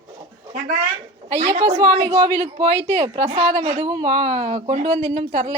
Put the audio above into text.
ஐயப்ப சுவாமி கோவிலுக்கு போயிட்டு பிரசாதம் எதுவும் கொண்டு வந்து இன்னும் தரல.